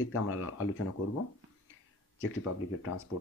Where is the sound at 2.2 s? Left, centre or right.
Left.